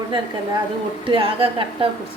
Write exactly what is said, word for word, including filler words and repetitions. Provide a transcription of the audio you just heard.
இருக்கல, അത് ഒട്ടി ആകെ കട്ട പിടിച്ച്.